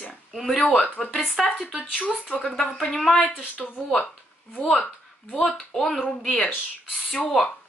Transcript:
Умрет. Вот представьте то чувство, когда вы понимаете, что вот, вот, вот он рубеж. Все.